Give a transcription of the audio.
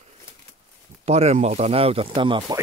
Paremmalta näytä tämä paikka.